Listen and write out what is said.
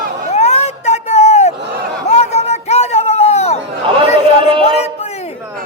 তাকবীর! মাযহাবে খাজা বাবা। ফরিদপুরি।